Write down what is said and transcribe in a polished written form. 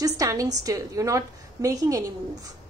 Just standing still. You're not making any move.